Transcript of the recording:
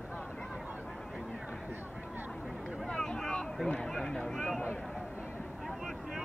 They know.